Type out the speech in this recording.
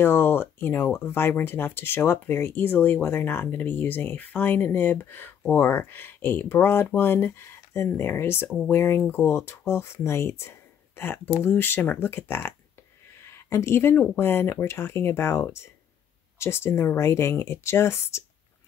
You know, vibrant enough to show up very easily, whether or not I'm going to be using a fine nib or a broad one. Then there's Wearingeul 12th Night, that blue shimmer. Look at that. And even when we're talking about just in the writing, it just,